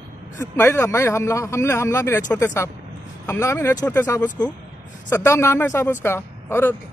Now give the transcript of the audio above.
मैं हमला भी नहीं छोड़ते साहब, हमला भी नहीं छोड़ते साहब उसको। सद्दाम नाम है साहब उसका। और।